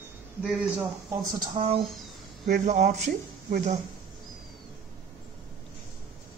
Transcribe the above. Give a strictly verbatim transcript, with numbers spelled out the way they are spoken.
There is a pulsatile radial artery with a